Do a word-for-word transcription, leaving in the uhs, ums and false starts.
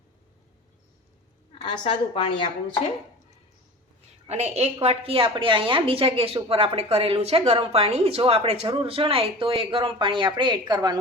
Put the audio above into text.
આ સાદું પાણી આપણું છે. અને એક વાટકી આપણે અહીંયા બીજા ગેસ ઉપર આપણે કરેલું છે ગરમ પાણી. જો આપણે જરૂર જણાય તો એ ગરમ પાણી આપણે એડ કરવાનું.